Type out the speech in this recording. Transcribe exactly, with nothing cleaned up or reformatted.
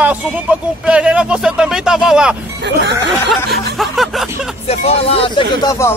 A suruba com o Pereira, você também tava lá. Você fala até que eu tava.